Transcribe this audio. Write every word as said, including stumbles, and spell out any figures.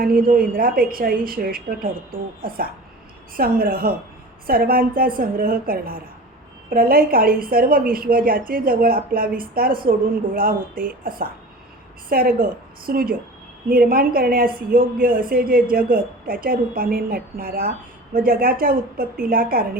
जो इंद्रापेक्षाही श्रेष्ठ ठरतो असा. संग्रह, सर्वांचा संग्रह करणारा. प्रलयकाळी सर्व विश्व ज्याचेजवळ आपला विस्तार सोडून गोळा होते असा. सर्ग, सृज, निर्माण करण्यास योग्य असे जे जगत त्याच्या रूपाने नटणारा व जगाच्या उत्पत्तीला कारणीभूत.